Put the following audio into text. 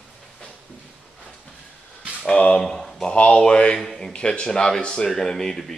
The hallway and kitchen obviously are going to need to be